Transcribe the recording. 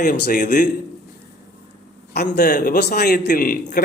செய்து அந்த விவசாயத்தில்.